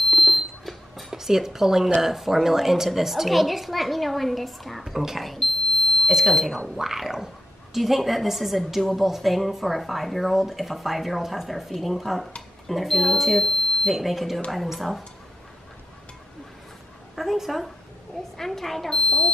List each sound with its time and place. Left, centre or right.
0.1 s alarm clock: centre
1.1 s a woman's voice: centre
17.1 s a woman's voice: centre
19.0 s speech: centre